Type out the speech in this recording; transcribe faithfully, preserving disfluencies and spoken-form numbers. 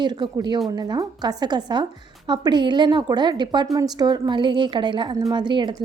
இருக்கக்கூடிய ஒன்று தான் கசகசா. அப்படி இல்லைன்னா கூட டிபார்ட்மெண்ட் ஸ்டோர், மளிகை கடையில் அந்த மாதிரி இடத்துல.